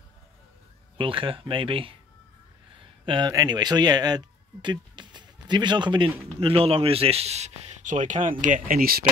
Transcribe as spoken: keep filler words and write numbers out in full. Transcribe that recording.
Wilka, maybe. Uh, anyway, so yeah, uh, the, the original company no longer exists, so I can't get any spare.